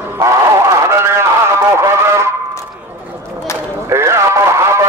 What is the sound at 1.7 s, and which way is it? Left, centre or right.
Music, right.